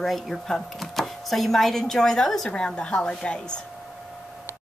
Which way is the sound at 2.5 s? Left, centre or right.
Centre.